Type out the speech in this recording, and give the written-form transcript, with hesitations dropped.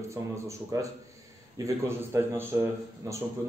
Chcą nas oszukać i wykorzystać naszą płynność.